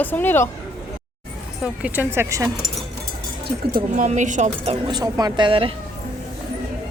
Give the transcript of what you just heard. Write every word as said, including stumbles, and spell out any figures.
ಸುಮ್ಮನಿರೋ. So kitchen section. ಚಿಕ್ಕ ತಗೋ. Mummy shop ತಗೋ, ಶಾಪ್ ಮಾಡ್ತಾ ಇದ್ದಾರೆ.